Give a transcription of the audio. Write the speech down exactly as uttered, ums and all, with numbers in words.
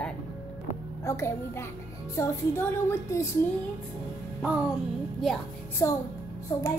Okay, we back. So if you don't know what this means, um, yeah. So, so right.